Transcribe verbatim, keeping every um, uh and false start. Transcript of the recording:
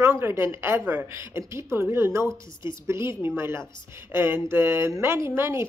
Stronger than ever, and people will notice this, believe me, my loves. And uh, many, many.